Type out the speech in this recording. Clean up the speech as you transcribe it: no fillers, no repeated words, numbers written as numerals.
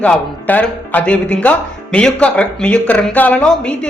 ఉంటారు. అదేవిధంగా మీ యొక్క రంగాలలో మీదే.